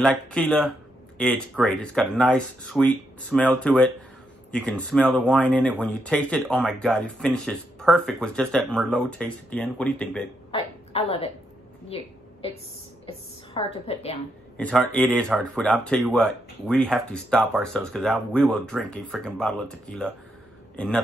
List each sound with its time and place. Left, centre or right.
0.0 s speech: centre
10.5 s a woman's voice: centre
11.9 s a sound: centre
13.0 s a woman's voice: centre
14.6 s speech: centre